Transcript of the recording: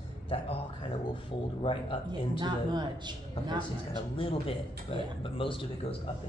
That all kind of will fold right up into not the... much. not much. Okay, so he's got a little bit, but most of it goes up.